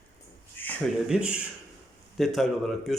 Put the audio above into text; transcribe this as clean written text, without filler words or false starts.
Şöyle bir detaylı olarak göstereyim.